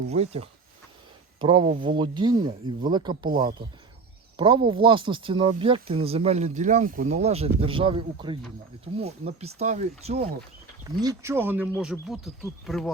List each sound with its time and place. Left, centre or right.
0.1 s speech: right
3.2 s speech: right
4.4 s speech: right
11.0 s speech: centre